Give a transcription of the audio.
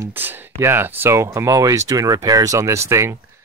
Yeah, so I'm always doing repairs on this thing.